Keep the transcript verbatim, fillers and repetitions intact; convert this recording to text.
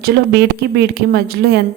మధ్యలో బీడ్కి బీడ్కి మధ్యలో ఎంత.